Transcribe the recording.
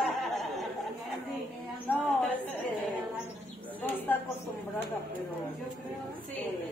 No, es que no está acostumbrada, pero... Sí.